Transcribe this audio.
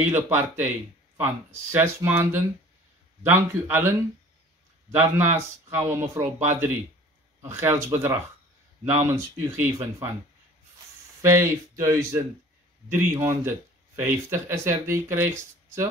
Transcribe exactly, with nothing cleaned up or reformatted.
Hele partij van zes maanden. Dank u allen. Daarnaast gaan we mevrouw Badri een geldsbedrag namens u geven van vijfduizend driehonderdvijftig S R D krijgt ze.